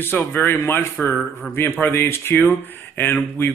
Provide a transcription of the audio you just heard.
So very much for being part of the HQ, and we